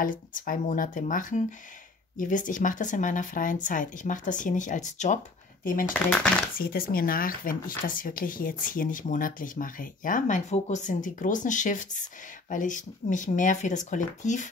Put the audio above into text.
Alle 2 Monate machen. Ihr wisst, ich mache das in meiner freien Zeit. Ich mache das hier nicht als Job. Dementsprechend seht es mir nach, wenn ich das wirklich jetzt hier nicht monatlich mache. Ja, mein Fokus sind die großen Shifts, weil ich mich mehr für das Kollektiv